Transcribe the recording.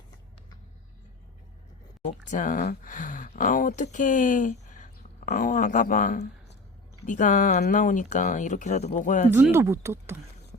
먹자. 아, 어떡해. 아우, 아가봐. 네가 안 나오니까 이렇게라도 먹어야지. 눈도 못 떴다.